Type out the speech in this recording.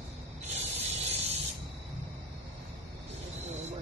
(no speech)